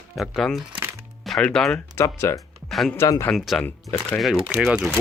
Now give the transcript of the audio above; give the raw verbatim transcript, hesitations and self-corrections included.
약간 달달 짭짤 단짠 단짠 약간 해가 이렇게 해가지고.